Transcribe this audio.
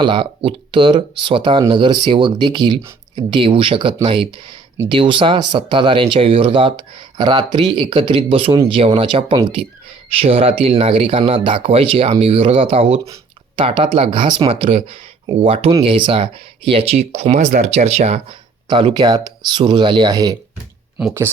उत्तर स्वतः नगरसेवक देखील देऊ शकत नाहीत. दिवसा सत्ताधाऱ्यांच्या विरोधात, रात्री एकत्रित बसून जेवणाच्या पंक्तीत. शहरातील नागरिकांना दाखवायचे आम्ही विरोधात आहोत, ताटातला घास मात्र वाटून घ्यायचा, याची खुमासदार चर्चा तालुक्यात सुरू झाली आहे. मुख्य.